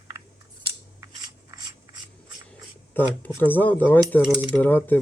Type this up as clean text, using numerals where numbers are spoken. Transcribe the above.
Так, показав, давайте розбирати.